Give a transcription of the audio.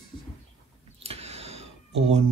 Und